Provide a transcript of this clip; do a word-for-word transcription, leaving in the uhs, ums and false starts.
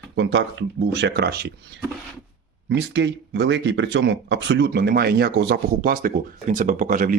Контакт тут був ще кращий. Місткий, великий, при цьому абсолютно немає ніякого запаху пластику. Він себе покаже в.